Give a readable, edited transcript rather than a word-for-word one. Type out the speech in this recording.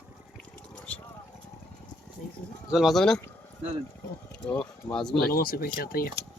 চল মাছ যাবে না? ও মাছগুলো ভালো মাছ পাইছি।